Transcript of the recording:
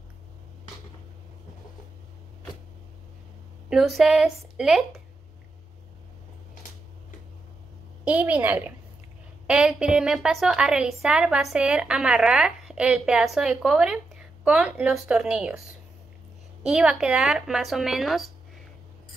Luces LED y vinagre. El primer paso a realizar va a ser amarrar el pedazo de cobre con los tornillos y va a quedar más o menos.